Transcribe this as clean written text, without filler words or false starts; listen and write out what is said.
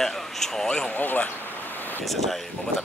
彩虹屋啦，其實就係冇乜特。